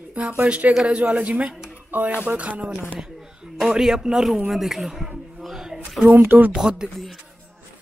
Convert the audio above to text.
यहाँ पर स्टे कर रहे हैं ज्वालाजी में और यहाँ पर खाना बना रहे हैं। और ये अपना रूम है, देख लो, रूम टूर बहुत दे दिया।